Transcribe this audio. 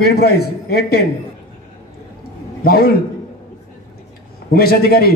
Speed prize 8-10. Rahul Umesh Adhikari.